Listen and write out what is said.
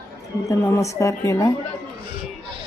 इथं नमस्कार केला.